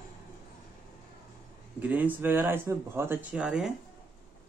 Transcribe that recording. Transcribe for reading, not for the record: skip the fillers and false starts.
Grains वगैरह इसमें बहुत अच्छे आ रहे हैं।